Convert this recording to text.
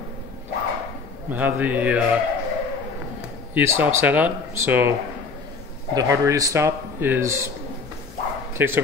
I have the eStop set up, so the hardware eStop takes over